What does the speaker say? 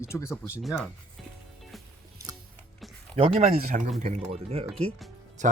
이쪽에서 보시면 여기만 이제 잠그면 되는 거거든요. 여기.